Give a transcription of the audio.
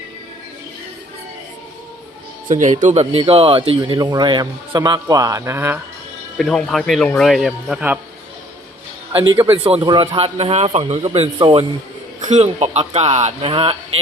ส่วนใหญ่ตู้แบบนี้ก็จะอยู่ในโรงแรมซะมากกว่านะฮะ เป็นห้องพักในโรงแรมนะครับ อันนี้ก็เป็นโซนโทรทัศน์นะฮะ ฝั่งนู้นก็เป็นโซนเครื่องปรับอากาศนะฮะ